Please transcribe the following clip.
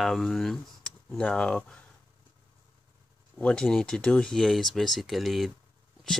Now what you need to do here is basically